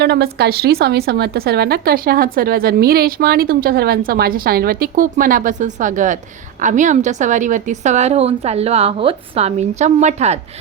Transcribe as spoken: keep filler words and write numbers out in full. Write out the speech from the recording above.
नमस्कार, श्री स्वामी समर्थ सर्वांना. कशा आहात सर्वजण? मी रेश्मा आणि तुमच्या सर्वांचं माझ्या चॅनलवरती खूप मनापासून स्वागत. आम्ही आमच्या सवारीवरती सवार होऊन चाललो आहोत स्वामींच्या मठात.